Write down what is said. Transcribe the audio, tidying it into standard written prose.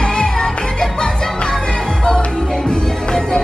開けてパジャマでおいで見上げて。